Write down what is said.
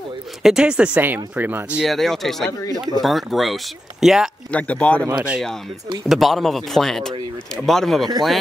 It tastes the same, pretty much. Yeah, they all taste like burnt gross. Yeah. Like the bottom of a The bottom of a plant. The bottom of a plant.